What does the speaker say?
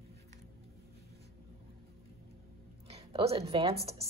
Those advanced